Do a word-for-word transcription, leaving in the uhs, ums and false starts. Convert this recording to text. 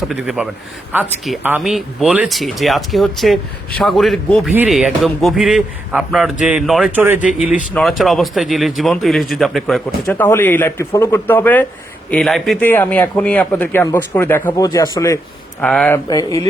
আপনি দেখতে পাবেন। আজকে আমি বলেছি যে আজকে হচ্ছে সাগরের গভীরে, একদম গভীরে আপনার যে নড়েচড়ে যে ইলিশ, নড়াচড়া অবস্থায় যে ইলিশ, জীবন্ত ইলিশ যদি আপনি ক্রয় করতে চান, তাহলে এই লাইভটি ফলো করতে হবে। এই লাইভটিতে আমি এখনই আপনাদেরকে আনবক্স করে দেখাবো যে আসলে আহ, ইলিশ।